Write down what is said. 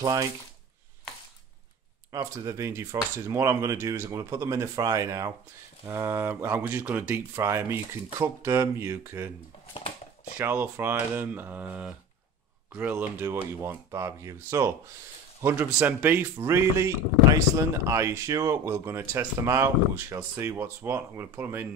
Like after they've been defrosted, and what I'm going to do is I'm going to put them in the fryer now. I'm just going to deep fry them. You can cook them, you can shallow fry them, grill them, do what you want, barbecue. So 100% beef, really? Iceland, are you sure? We're going to test them out. We shall see what's what. I'm going to put them in.